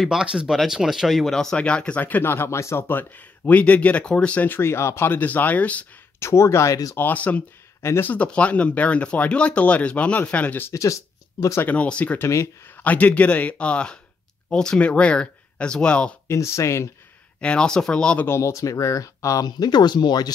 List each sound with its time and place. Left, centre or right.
0.0 s speech: centre
6.1 s speech: left
7.0 s speech: left
7.8 s speech: left
8.1 s speech: centre
10.7 s speech: left
11.6 s speech: centre
12.2 s speech: left
12.7 s speech: centre
16.3 s speech: left
17.4 s speech: centre
18.2 s speech: left
19.4 s speech: left